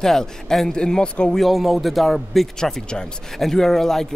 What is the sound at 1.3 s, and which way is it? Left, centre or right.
Speech, centre.